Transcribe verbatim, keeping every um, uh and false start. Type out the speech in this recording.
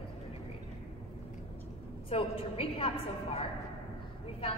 Region. So to recap so far, we found